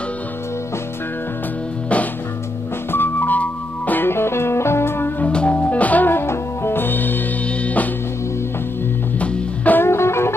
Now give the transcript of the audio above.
(no speech)